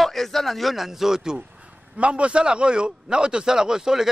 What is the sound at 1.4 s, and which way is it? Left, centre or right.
A man's voice, right.